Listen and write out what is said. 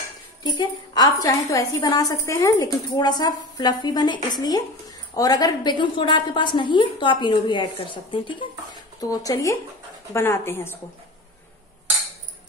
ठीक है। आप चाहें तो ऐसे ही बना सकते हैं, लेकिन थोड़ा सा फ्लफी बने इसलिए। और अगर बेकिंग सोडा आपके पास नहीं है तो आप इनो भी ऐड कर सकते हैं, ठीक है। तो चलिए बनाते हैं इसको।